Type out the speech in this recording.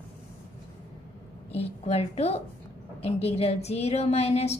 Equal to integral 0 minus.